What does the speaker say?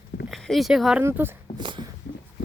Дивіться, як гарно тут.